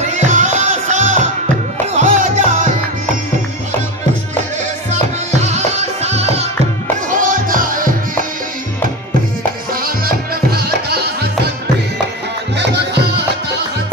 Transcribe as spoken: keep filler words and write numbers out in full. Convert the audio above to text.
आसान हो जाएगी। मुश्किलें सब आसान हो जाएगी। तेरी हालत में ख्वाजा हसन, तेरी हालत में ख्वाजा।